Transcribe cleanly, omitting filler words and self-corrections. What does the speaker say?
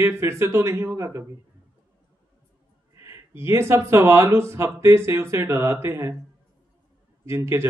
ये फिर से तो नहीं होगा कभी? ये सब सवाल उस हफ्ते से उसे डराते हैं जिनके।